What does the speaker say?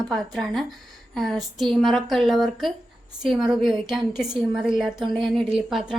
പാത്രമാണ്. സ്റ്റീമറൊക്കെ ഉള്ളവർക്ക് സ്റ്റീമർ ഉപയോഗിക്കാം. എനിക്ക് സ്റ്റീമർ ഇല്ലാത്തതുകൊണ്ട് ഞാൻ ഇഡ്ഡലി പാത്രമാണ്.